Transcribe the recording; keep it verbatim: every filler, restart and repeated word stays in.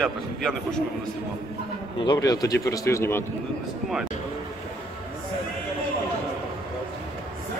Я так, я не хочу, щоб ви мене знімали. Ну добре, я тоді перестаю знімати. Не, не знімайте.